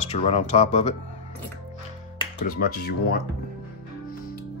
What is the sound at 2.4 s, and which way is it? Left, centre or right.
Speech, left.